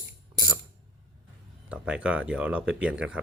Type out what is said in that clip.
นะครับ ต่อไปก็เดี๋ยวเราไปเปลี่ยนกันครับ